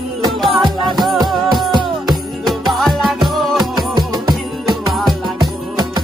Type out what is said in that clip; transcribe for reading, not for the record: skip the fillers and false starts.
Indubala গো, Indubala গো, Indubala গো।